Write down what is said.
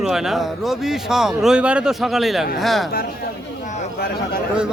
হয় না? রবি সোম। রবিবারে তো সকালেই লাগে। হ্যাঁ। রবিবার।